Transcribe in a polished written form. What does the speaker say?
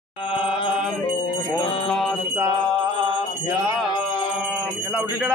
எல்லாம் விட்டுட்டா.